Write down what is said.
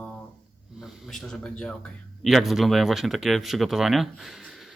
Myślę, że będzie ok. Jak wyglądają właśnie takie przygotowania?